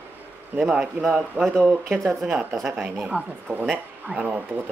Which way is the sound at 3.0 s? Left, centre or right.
Centre.